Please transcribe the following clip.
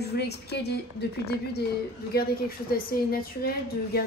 Je vous l'ai expliqué depuis le début de garder quelque chose d'assez naturel, de garder